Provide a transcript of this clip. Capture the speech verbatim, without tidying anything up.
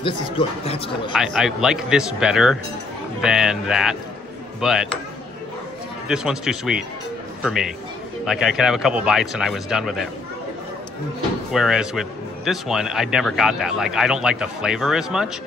This is good. That's delicious. I, I like this better than that, but this one's too sweet for me. Like I could have a couple bites and I was done with it. Whereas with this one, I never got that. Like I don't like the flavor as much.